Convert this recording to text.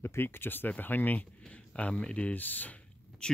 The peak just there behind me. It is